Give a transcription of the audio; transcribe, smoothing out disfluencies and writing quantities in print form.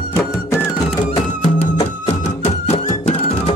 (no speech)